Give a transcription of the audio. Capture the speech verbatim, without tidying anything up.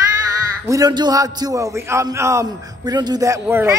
We don't do hawk two over. Um, um, we don't do that word over.